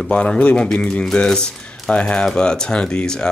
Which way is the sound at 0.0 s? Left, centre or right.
Centre.